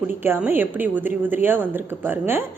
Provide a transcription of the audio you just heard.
பிடிக்காமல் எப்படி உதிரி உதிரியாக வந்திருக்கு பாருங்கள்.